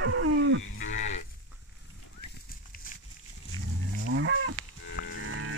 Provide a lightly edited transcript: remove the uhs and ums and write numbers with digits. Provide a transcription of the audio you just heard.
(no speech)